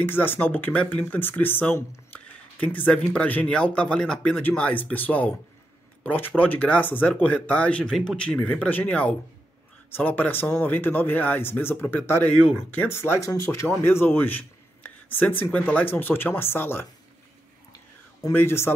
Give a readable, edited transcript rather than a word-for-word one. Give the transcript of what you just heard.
Quem quiser assinar o Bookmap, link na descrição. Quem quiser vir pra Genial, tá valendo a pena demais, pessoal. Profit Pro de graça, zero corretagem, vem pro time, vem pra Genial. Sala operacional R$ 99, mesa proprietária euro. 500 likes, vamos sortear uma mesa hoje. 150 likes, vamos sortear uma sala. Um mês de sala.